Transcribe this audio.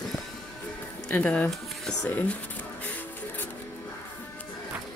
And let's see.